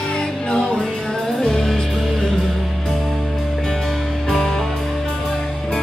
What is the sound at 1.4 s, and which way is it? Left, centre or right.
Music, centre.